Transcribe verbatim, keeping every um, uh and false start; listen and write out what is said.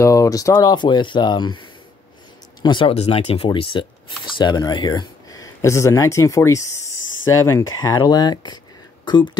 So to start off with, um, I'm gonna start with this nineteen forty-seven right here. This is a nineteen forty-seven Cadillac Coupe.